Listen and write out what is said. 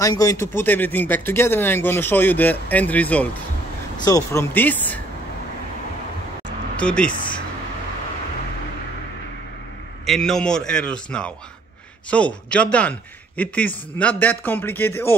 I'm going to put everything back together and I'm going to show you the end result. So from this to this. And no more errors now. So, job done. It is not that complicated. Oh,